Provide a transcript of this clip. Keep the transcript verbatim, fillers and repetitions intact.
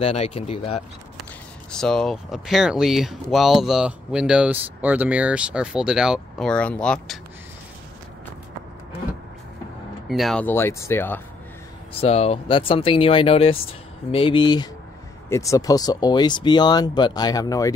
Then I can do that. So apparently while the windows or the mirrors are folded out or unlocked, now the lights stay off. So that's something new I noticed. Maybe it's supposed to always be on, but I have no idea.